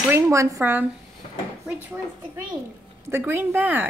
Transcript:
Green one from? Which one's the green? The green bag.